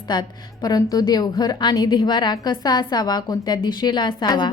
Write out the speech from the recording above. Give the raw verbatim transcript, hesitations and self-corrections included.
असतात, परंतु देवघर आणि देव्हारा कसा असावा, कोणत्या दिशेला असावा.